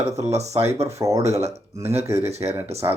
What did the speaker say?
തരത്തിലുള്ള സൈബർ ഫ്രോഡുകൾ നിങ്ങൾക്കെതിരെ ചെയ്യാനായിട്ട് സാധിക്കും.